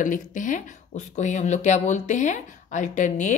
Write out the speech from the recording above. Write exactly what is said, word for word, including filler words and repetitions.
लिखते हैं, उसको ही हम लोग क्या बोलते हैं, अल्टरनेट।